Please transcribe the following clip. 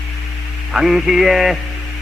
당시에.